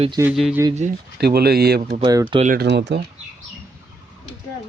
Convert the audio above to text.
এই যে টিউবওয়েলে ইয়ে টয়লেটের মতো।